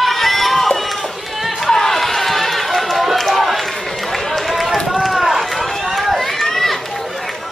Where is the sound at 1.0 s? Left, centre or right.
Centre.